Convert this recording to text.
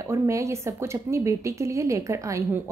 और मैं ये सब कुछ अपनी बेटी के लिए लेकर आई हूँ।